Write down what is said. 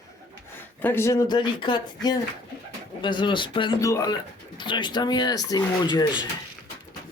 Także no delikatnie, bez rozpędu, ale coś tam jest tej młodzieży.